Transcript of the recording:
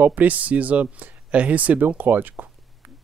Precisa receber um código.